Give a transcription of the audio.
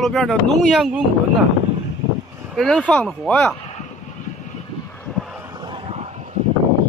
路边的浓烟滚滚呢，这人放的火呀。